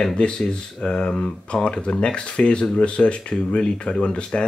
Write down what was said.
And this is part of the next phase of the research to really try to understand.